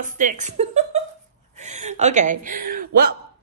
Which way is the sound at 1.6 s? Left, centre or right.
Centre.